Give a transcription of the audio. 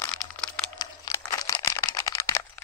(no speech)